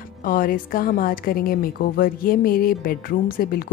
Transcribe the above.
और इसका हम आज करेंगे मेकओवर। ये मेरे बेडरूम से बिल्कुल